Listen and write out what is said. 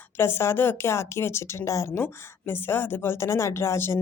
പ്രസാദമൊക്കെ ആക്കി വെച്ചിട്ടുണ്ടായിരുന്നു മിസ്സ്. അതുപോലെ തന്നെ നടരാജൻ.